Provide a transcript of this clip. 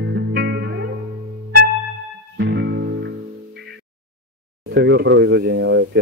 To je bilo prvo izvođenje ove pjesme.